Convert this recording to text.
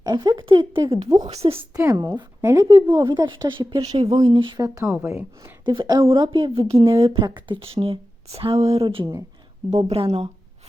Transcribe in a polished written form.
Efekty tych dwóch systemów najlepiej było widać w czasie I wojny światowej, gdy w Europie wyginęły praktycznie całe rodziny, bo brano